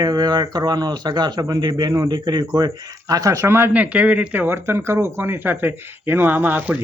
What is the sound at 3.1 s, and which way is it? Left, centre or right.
Speech, right.